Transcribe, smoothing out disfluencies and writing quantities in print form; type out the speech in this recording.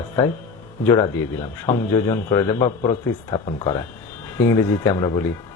রাস্তায় জোড়া দিয়ে দিলাম, সংযোজন করে দেব বা প্রতিস্থাপন করা, ইংরেজিতে আমরা বলি।